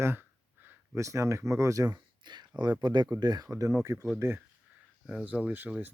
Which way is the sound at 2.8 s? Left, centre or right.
Right.